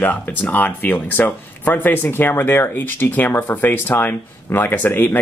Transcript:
Up. It's an odd feeling. So front-facing camera there, HD camera for FaceTime, and like I said, 8